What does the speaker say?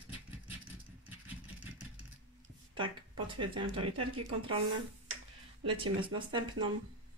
Tak, potwierdzają to literki kontrolne. Lecimy z następną.